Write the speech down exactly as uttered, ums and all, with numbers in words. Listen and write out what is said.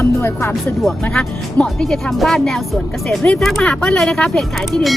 อำนวยความสะดวกนะคะ เหมาะที่จะทำบ้านแนวสวนเกษตรรีบทักมาหาเปิ้ลเลยนะคะเพจขายที่ดิน